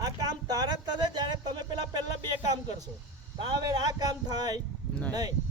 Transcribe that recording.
આ કામ તારે જ થશે જ્યારે તમે પેલા પહેલા બે કામ કરશો. તાવે આ કામ થાય નહીં. નહીં.